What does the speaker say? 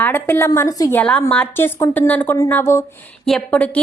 ఆడపిల్ల మనసు ఎలా మార్చేసుకుంటుందనుకుంటున్నావు? ఎప్పటికీ.